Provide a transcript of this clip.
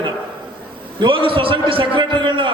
ನೀವು ಹೋಗಿ ಸೊಸೈಟಿ ಸೆಕ್ರೆಟರಿಗಳನ್ನ.